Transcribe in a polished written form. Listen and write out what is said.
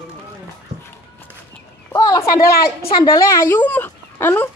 Wah, sandale ayu anu.